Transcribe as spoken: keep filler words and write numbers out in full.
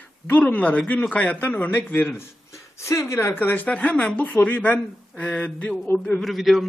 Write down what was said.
Durumlara günlük hayattan örnek veriniz. Sevgili arkadaşlar, hemen bu soruyu ben e, öbür videomda